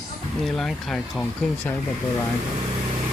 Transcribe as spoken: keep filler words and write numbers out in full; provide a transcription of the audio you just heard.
มีร้านขายของเครื่องใช้แบบโบราณครับ